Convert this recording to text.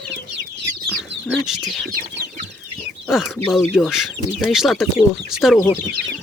Бачите як? Ах, балдеж. Знайшла такого старого.